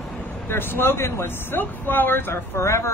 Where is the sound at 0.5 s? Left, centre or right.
Left.